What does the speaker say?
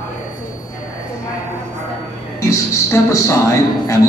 Please step aside and